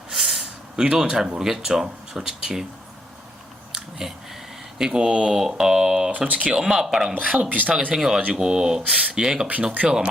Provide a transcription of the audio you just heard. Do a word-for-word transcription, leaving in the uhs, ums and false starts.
의도는 잘 모르겠죠, 솔직히. 예. 그리고 어 솔직히 엄마 아빠랑도 하도 비슷하게 생겨가지고 얘가 피노키오가.